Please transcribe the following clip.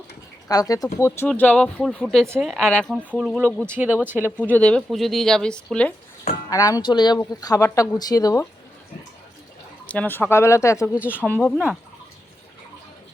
কালকে তো প্রচুর জবা ফুল ফুটেছে, আর এখন ফুলগুলো গুছিয়ে দেবো। ছেলে পুজো দেবে, পুজো দিয়ে যাবে স্কুলে, আর আমি চলে যাবো, ওকে খাবারটা গুছিয়ে দেবো, কেন সকালবেলা তো এত কিছু সম্ভব না।